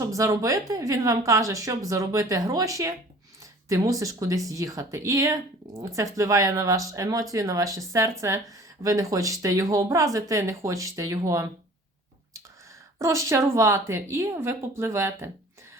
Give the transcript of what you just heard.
Щоб заробити, він вам каже, щоб заробити гроші, ти мусиш кудись їхати. І це впливає на вашу емоцію, на ваше серце. Ви не хочете його образити, не хочете його розчарувати, і ви попливете.